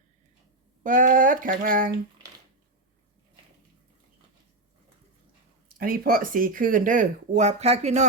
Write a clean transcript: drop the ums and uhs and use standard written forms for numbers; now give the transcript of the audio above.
เปิดข้างล่าง อันนี้เพาะสีคืนเด้ออวบคักพี่น้อง